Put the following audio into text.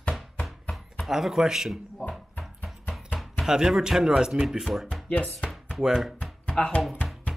I have a question. What? Have you ever tenderized meat before? Yes. Where? At home.